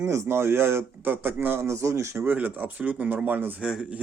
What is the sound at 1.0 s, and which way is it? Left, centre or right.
Speech, right.